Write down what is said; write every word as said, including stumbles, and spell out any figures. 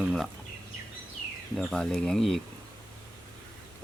หนึ่งละ เดี๋ยวก็เลขหยังอีก